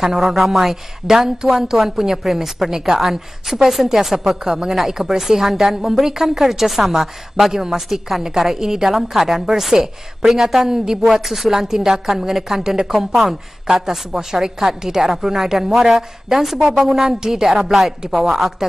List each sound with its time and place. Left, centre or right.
0.0 s a woman's voice: centre
16.6 s a woman's voice: centre
17.2 s a woman's voice: centre
18.0 s a woman's voice: centre